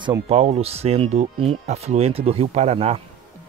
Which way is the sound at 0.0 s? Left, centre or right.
Centre.